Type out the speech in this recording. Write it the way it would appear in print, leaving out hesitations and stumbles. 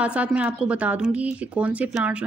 साथ साथ मैं आपको बता दूंगी कि कौन से प्लांट्स।